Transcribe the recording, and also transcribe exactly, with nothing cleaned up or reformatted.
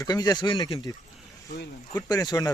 कमी जास्त होईल ना किमतीत? होईल ना. कुठपर्यंत सोडणार?